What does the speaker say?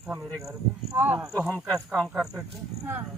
था मेरे घर में। हाँ। तो हम कैसे काम करते थे? हाँ।